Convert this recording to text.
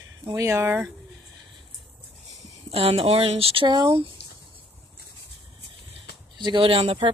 We are on the orange trail to go down the purple.